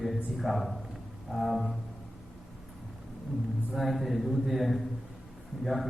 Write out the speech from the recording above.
Цікаво. Знаєте, люди, дякую.